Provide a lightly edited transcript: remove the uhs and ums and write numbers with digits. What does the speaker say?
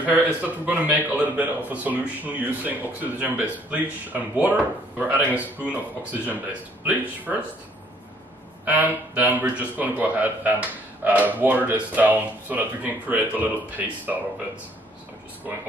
Here is that we're going to make a little bit of a solution using oxygen-based bleach and water. We're adding a spoon of oxygen-based bleach first, and then we're just going to go ahead and water this down so that we can create a little paste out of it. So I'm just going